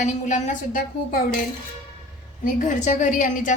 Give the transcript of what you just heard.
आणि मुलांना सुद्धा खूप आवडेल आणि घरच्या घरी आणि जास्त.